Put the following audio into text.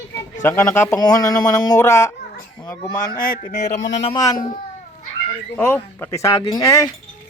Saan ka nakapanguha na naman ng mura? Mga gumaan eh, tinira mo na naman. Oh, pati saging eh.